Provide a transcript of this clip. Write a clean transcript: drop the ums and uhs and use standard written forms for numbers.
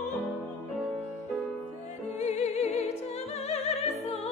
Felice verso.